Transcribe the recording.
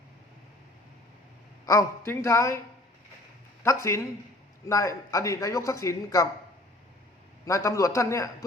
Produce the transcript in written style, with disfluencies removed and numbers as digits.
เอาทิ้งท้าย ทักษิณนายอดีตนายกทักษิณกับ นายตำรวจท่านเนี่ย